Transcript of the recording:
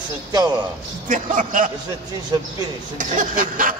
死掉了，死掉了，也是精神病，神经病的。